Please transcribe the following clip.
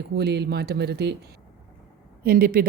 കൂലിയിൽ മാറ്റം വരുത്തി. എന്റെ.